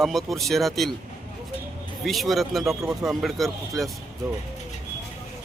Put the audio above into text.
अहमदपूर शहरातील विश्वरत्न डॉक्टर बाबासाहेब आंबेडकर पुतळ्याजवळ.